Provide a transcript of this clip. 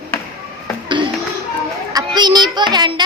അപ്പൊ ഇനിയിപ്പോ.